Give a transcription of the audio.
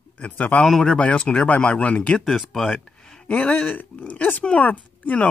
And stuff. I don't know what everybody else going to do. Everybody might run and get this, but it's more, you know,